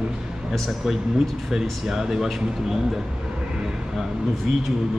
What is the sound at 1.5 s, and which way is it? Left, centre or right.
Speech, centre.